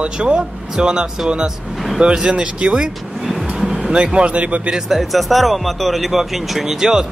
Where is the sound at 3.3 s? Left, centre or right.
Centre.